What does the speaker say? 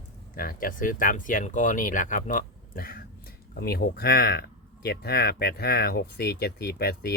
จะซื้อตามเซียนก็นี่แหละครับเนาะนะ ก็มี 65 75 85 64 74 84